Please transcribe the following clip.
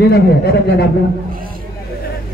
Edam janablu.